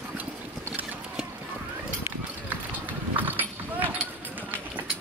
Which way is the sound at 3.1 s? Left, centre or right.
Right.